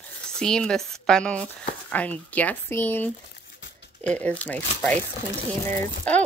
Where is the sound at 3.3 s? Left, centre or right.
Left.